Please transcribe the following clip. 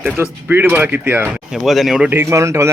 त्याचं स्पीड बघा किती आहे. हे बघा, त्याने एवढं ढीग मारून ठेवलं.